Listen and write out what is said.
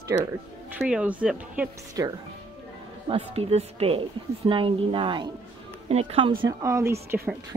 Trio Zip Hipster. Must be this big. It's 99. And it comes in all these different